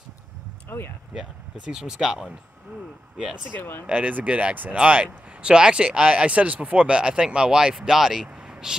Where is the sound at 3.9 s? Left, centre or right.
Right; by 8.7 s centre.